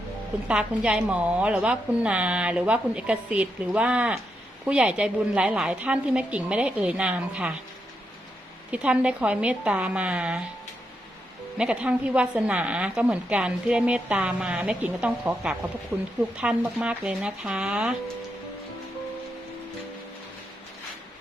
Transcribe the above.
คุณตาคุณยายหมอหรือว่าคุณนาหรือว่าคุณเอกสิทธิ์หรือว่าผู้ใหญ่ใจบุญหลาย ๆ ท่านที่แม่กิ่งไม่ได้เอ่ยนามค่ะ ที่ท่านได้คอยเมตตามา แม้กระทั่งพี่วาสนาก็เหมือนกันที่ได้เมตตามาแม่กิ่งก็ต้องขอกราบขอบพระคุณทุกท่านมาก ๆ เลยนะคะ